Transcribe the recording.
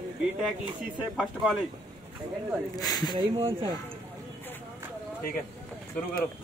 BTech EC से first college. Mohan sir. ठीक है, शुरू करो।